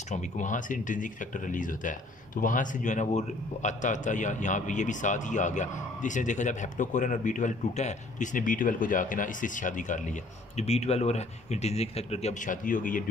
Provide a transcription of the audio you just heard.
Stomach, वहाँ से intrinsic factor release होता है। तो वहाँ से जो है ना वो आता आता या यहाँ पे ये भी साथ ही आ गया। इसने देखा जब हेप्टोकोरिन और B12 टूटा है तो इसने B12 को जाके ना इससे शादी कर ली है। जो B12 और इंट्रिंसिक फैक्टर की अब शादी हो गई है।